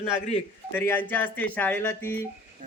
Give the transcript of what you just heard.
नागरिक, तर यांच्या हस्ते शाळेला ती.